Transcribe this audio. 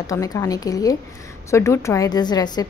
हाथों में खाने के लिए। So do try this recipe.